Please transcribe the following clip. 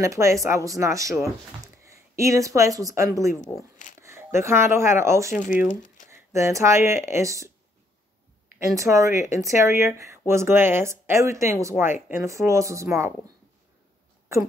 The place, I was not sure. Eden's Place was unbelievable. The condo had an ocean view. The entire interior was glass. Everything was white, and the floors was marble.